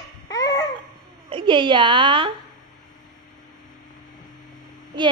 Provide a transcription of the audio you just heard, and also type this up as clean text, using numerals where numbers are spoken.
Cái gì vậy?